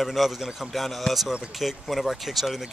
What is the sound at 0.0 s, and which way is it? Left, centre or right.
Speech, centre.